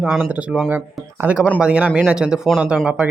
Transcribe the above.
ஆனந்திட்ட சொல்லுவாங்க. அதுக்கப்புறம் பார்த்தீங்கன்னா மீனாட்சி வந்து ஃபோனை வந்து அவங்க அப்பா.